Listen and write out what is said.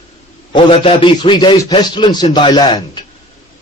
Or that there be 3 days' pestilence in thy land.